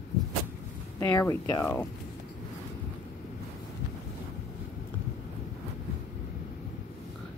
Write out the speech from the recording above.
There we go.